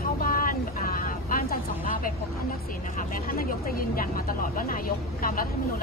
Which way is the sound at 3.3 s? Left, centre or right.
Left.